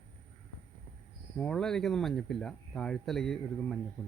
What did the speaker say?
മുകളിലെ ഇലയ്ക്കൊന്നും മഞ്ഞപ്പില്ല, താഴത്തെ ഇലയ്ക്ക് ഒരു മഞ്ഞപ്പുണ്ട്.